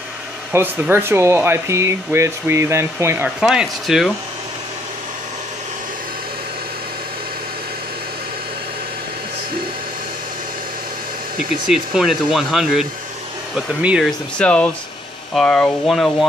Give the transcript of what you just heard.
Hosts the virtual IP, which we then point our clients to. Let's see. You can see it's pointed to 100, but the meters themselves are 101,